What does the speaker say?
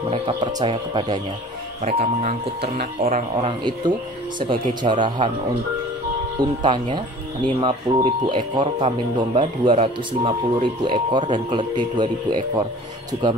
Mereka percaya kepadanya. Mereka mengangkut ternak orang-orang itu sebagai jarahan, untanya 50.000 ekor, kambing domba 250.000 ekor, dan keledai 2.000 ekor. Juga